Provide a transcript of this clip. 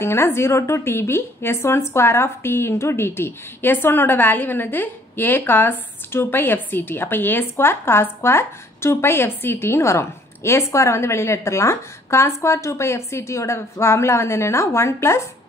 பார்த்தீங்கன்னா 0 to TB S1 square of t into dt. S1ஓட value என்னது? A cos 2 pi FCT. அப்போ A square cos square 2 pi எஃப்சிடின்னு வரும். ஏ ஸ்கொயரை வந்து வெளியில் எடுத்துடலாம். Cos square 2 by எஃப்சிடியோட formula வந்து என்னென்னா 1 ப்ளஸ்.